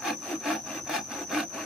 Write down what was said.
(no speech)